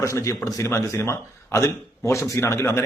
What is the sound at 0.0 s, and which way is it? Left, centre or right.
A man's voice, left.